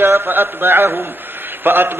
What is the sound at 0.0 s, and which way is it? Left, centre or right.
Mantra, right.